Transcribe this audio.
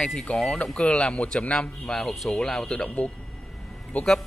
Này thì có động cơ là 1.5 và hộp số là tự động vô cấp.